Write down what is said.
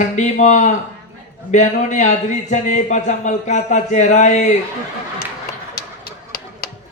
ઠંડીમાં બહેનોની હાજરી છે ને એ પાછા મલકાતા ચહેરાએ.